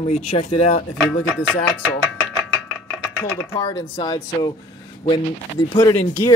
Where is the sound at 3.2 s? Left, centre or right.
Centre.